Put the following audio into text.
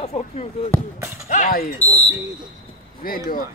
Dai. Sveglio.